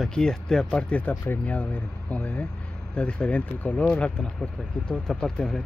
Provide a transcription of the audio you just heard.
Aquí esta parte está premiado, miren, como ven, ¿eh? Está diferente el color, faltan las puertas aquí, toda esta parte.